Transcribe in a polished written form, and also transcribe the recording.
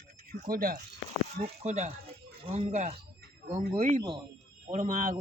Sukhada Mokshada Ganga গঙ্গৈব Parama.